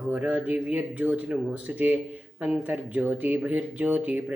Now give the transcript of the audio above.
ఘోర దివ్యజ్యోతి నమోస్తుతే. అంతర్జ్యోతి బహిర్జ్యోతి.